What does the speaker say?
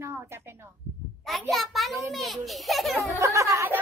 No, capek no. Lagi apa Umi?